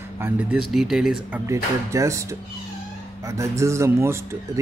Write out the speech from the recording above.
And this detail is updated just this is the most